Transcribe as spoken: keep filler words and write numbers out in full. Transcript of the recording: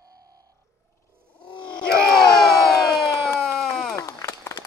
Yeah!